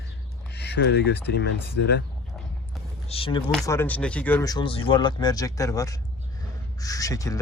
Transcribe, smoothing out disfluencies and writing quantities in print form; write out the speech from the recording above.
Şöyle göstereyim ben sizlere. Şimdi bu farın içindeki görmüş olduğunuz yuvarlak mercekler var. Şu şekilde.